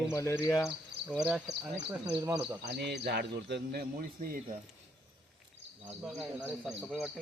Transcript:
Malaria वगैरे असे अनेक प्रश्न निर्माण होतात. आणि झाड झुड तर नाही, मुळीच नाही येत. बघा, येणारे साफसफाई वाटते.